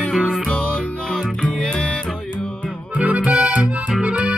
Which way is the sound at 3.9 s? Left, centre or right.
Right.